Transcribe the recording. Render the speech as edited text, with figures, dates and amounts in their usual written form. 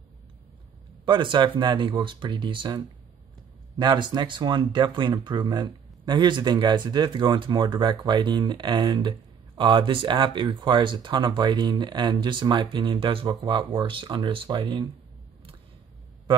But aside from that, I think it looks pretty decent. Now this next one, definitely an improvement. Now here's the thing guys, I did have to go into more direct lighting, and this app, it requires a ton of lighting, and just in my opinion, does look a lot worse under this lighting. But